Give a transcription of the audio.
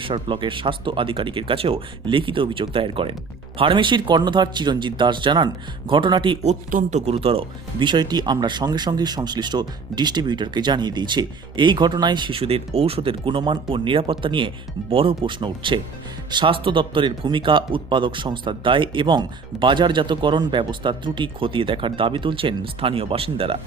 ব্লকের স্বাস্থ্য আধিকারিকের কাছেও লিখিত অভিযোগ দায়ের করেন। ফার্মেসির কর্ণধার চিরঞ্জিত দাস জানান, ঘটনাটি অত্যন্ত গুরুতর। বিষয়টি আমরা সঙ্গে সঙ্গে সংশ্লিষ্ট ডিস্ট্রিবিউটরকে জানিয়ে দিয়েছি। এই ঘটনায় শিশুদের ঔষধের গুণমান ও নিরাপত্তা নিয়ে বড় প্রশ্ন উঠছে। স্বাস্থ্য দপ্তরের ভূমিকা, উৎপাদক সংস্থার দায় এবং বাজারজাতকরণ ব্যবস্থার ত্রুটি খতিয়ে দেখার দাবি তুলছেন স্থানীয় বাসিন্দারা।